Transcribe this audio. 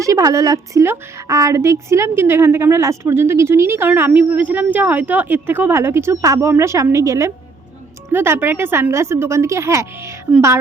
ভালো লাগছিল আর দেখছিলাম, কিন্তু এখান থেকে আমরা লাস্ট পর্যন্ত কিছু নিইনি, কারণ আমি ভেবেছিলাম যে হয়তো এর থেকেও ভালো কিছু পাবো আমরা সামনে গেলে। তো তারপরে একটা সানগ্লাসের দোকান থেকে, হ্যাঁ।